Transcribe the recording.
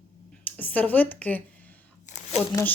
Серветки.